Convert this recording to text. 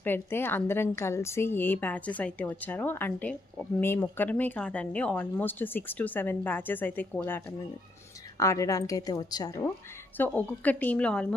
పెడితే అందరం కలిసి ఏ బ్యాచెస్ అయితే వచ్చారో, అంటే మేము ఒక్కరమే కాదండి, ఆల్మోస్ట్ 6 to 7 batches అయితే కోలాటం ఆడడానికి అయితే వచ్చారు. సో ఒక్కొక్క టీంలో ఆల్మోస్ట్.